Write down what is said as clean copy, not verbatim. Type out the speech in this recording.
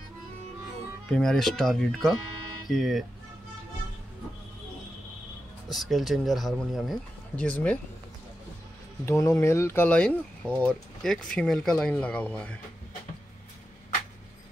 Premier star read का ये scale changer harmonium है, जिसमें दोनों मेल का लाइन और एक फीमेल का लाइन लगा हुआ है।